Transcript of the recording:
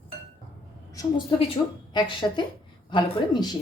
সমস্ত কিছু একসাথে ভালো করে মিশিয়ে।